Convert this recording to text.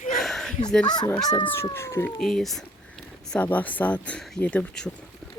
Bizleri sorarsanız çok şükür iyiyiz. Sabah saat 7.30.